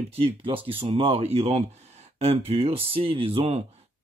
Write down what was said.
Reptiles, lorsqu'ils sont morts, ils rendent impurs. S'ils ont